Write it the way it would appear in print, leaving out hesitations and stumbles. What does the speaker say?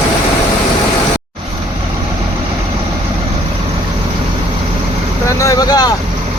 मित्रांनो, हे बघा.